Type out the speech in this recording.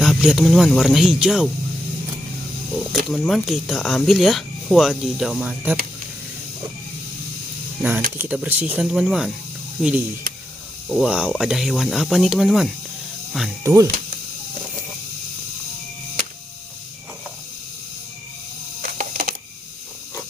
Lihat teman-teman, warna hijau. Oke teman-teman, kita ambil ya. Wadidaw, mantap. Nanti kita bersihkan teman-teman. Widih. Wow, ada hewan apa nih teman-teman? Mantul.